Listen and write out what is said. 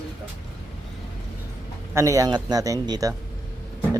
Ano iangat natin dito?